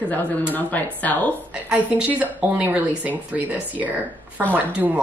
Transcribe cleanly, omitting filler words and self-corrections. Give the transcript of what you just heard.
Because that was the only one that was by itself. I think she's only releasing 3 this year from what DeuxMoi